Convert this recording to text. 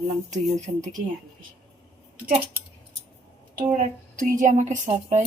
বললাম তুই ওইখান থেকেই আনবি, যা। তুই যে আমাকে সারপ্রাইজ।